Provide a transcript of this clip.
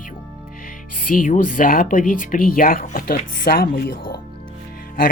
Сию заповедь приях от Отца моего.